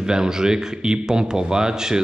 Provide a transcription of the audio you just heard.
Wężyk i pompować.